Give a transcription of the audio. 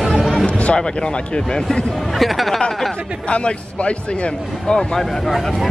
Sorry if I get on that kid, man. I'm spicing him. Oh, my bad. All right, that's